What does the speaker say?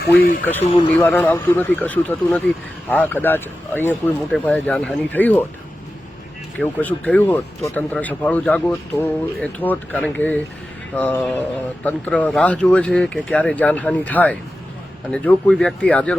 કોઈ કશું નિવારણ આવતું નથી, કશું થતું નથી. હા, કદાચ અહીંયા કોઈ મોટે પાયે જાનહાનિ થઈ હોત કે એવું કશું થયું હોત તો તંત્ર સફાળું જાગોત તો એ થોત, કારણ કે તંત્ર રાહ જુએ છે કે ક્યારે જાનહાનિ થાય અને જો કોઈ વ્યક્તિ હાજર.